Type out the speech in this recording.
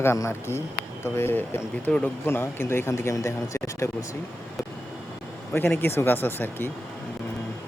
বাগান আর কি। তবে ভিতরে ঢুকবো না, কিন্তু এখান থেকে আমি দেখানোর চেষ্টা করছি। ওইখানে কিছু গাছ আছে আর কি।